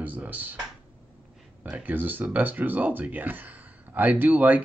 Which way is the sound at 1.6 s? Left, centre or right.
Right.